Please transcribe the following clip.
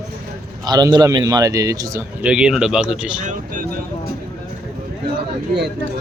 600 అమ్మింది మాల్ అయితే. ఇది చూస్తాం, 20 కేజీలు ఉంటుంది బాక్స్ వచ్చేసి.